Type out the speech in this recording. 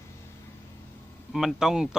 มันต้อง